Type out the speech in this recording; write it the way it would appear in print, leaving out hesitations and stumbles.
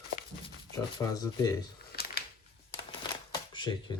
Çok fazla değil. Bu şekilde.